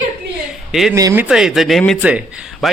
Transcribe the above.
हे नेहमीच आहे, ते नेहमीच आहे.